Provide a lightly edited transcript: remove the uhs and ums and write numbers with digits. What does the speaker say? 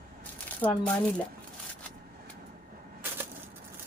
കാണാനില്ല.